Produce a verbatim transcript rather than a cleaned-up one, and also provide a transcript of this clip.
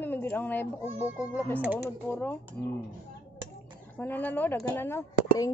May gyud ang naibukog-bukog lo kay sa unod puro. Mm. Ano na lo, daghan na no. Thank.